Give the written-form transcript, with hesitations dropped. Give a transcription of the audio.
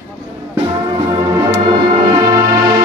(no speech)